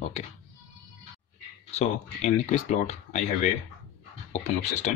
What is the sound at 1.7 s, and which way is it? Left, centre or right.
Speech, left.